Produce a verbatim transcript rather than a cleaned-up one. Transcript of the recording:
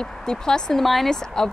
The plus and the minus of